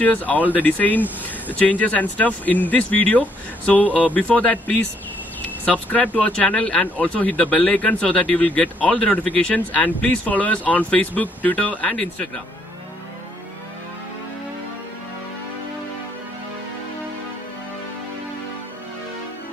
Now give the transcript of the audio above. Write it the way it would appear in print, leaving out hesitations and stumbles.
All the design changes and stuff in this video. So before that, please subscribe to our channel and also hit the bell icon so that you will get all the notifications, and please follow us on Facebook, Twitter and Instagram.